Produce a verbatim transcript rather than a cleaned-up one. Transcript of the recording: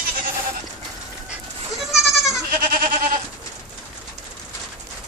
(no speech)